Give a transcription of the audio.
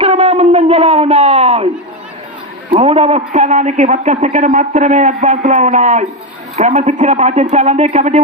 మాత్రమే ముందంజలో ఉన్నాయి. మూడవ స్థానానికి ఒక్క సెకండ్ మాత్రమే అడ్వాన్స్ లో ఉన్నాయి. క్రమశిక్షణ పాటించాలని కమిటీ.